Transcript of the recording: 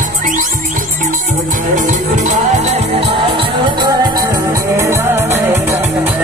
(no speech)